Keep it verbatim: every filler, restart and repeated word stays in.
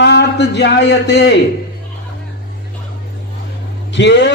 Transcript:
ಜಾಯತೆ.